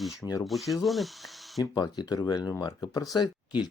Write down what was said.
Підсвічування робочої зони в імпакті торгівельної марки Parkside. Кількість.